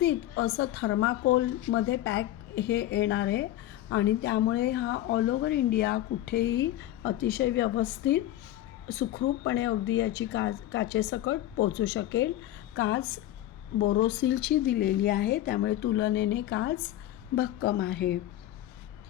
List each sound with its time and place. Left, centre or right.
0.0 s speech: left